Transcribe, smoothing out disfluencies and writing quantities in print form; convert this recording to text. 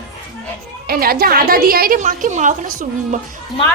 যা আদা দিয়ে আয় রে মাকে, মা ওখানে মা।